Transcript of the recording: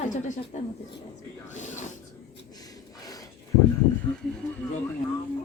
6:30 7টার মধ্যে চলে আসবে।